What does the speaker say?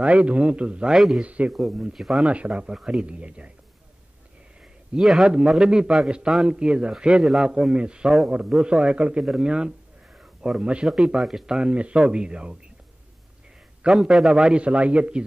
ज़ायद हों तो ज़ायद हिस्से को मुनसिफाना शरह पर ख़रीद लिया जाए। ये हद मगरबी पाकिस्तान के ज़रख़ेज़ इलाकों में 100 और 200 एकड़ के दरमियान और मशरक़ी पाकिस्तान में 100 बीघा होगी। कम पैदावारी सलाहियत की।